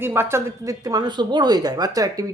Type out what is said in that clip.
বাচ্চা দেখতে দেখতে মানুষ তো বোর হয়ে যায়, বাচ্চার অ্যাক্টিভিটি।